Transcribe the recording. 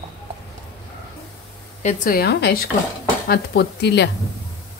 हेचोय आं एशें कोन्न आतां पोत्तिल्या.